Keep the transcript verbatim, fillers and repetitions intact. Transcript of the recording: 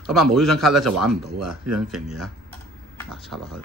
咁啊，冇呢張卡咧就玩唔到啊！呢張勁嘢啊！嗱，插落去。